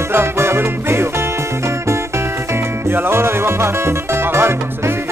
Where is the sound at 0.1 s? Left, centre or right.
Right.